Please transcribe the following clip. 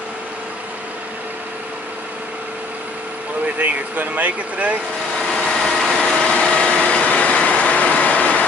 What do we think? It's going to make it today?